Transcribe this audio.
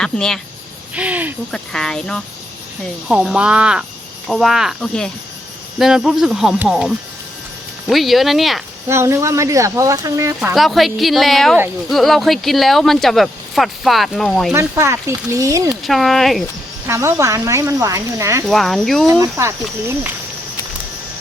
อัพเนี่ยกูกระถ่ายเนาะหนึ่ง หอมมากก็ว่า โอเค เดินมาปุ๊บรู้สึกหอมหอมอุ้ยเยอะนะเนี่ย เรานึกว่ามะเดื่อเพราะว่าข้างหน้าขวา เราเคยกินแล้ว ต้มะเดื่ออยู่ เราเคยกินแล้วมันจะแบบฝาดฝาดๆหน่อย มันฝาดติดลิ้น ใช่ ถามว่าหวานไหมมันหวานอยู่นะ หวานอยู่ แต่มันฝาดติดลิ้น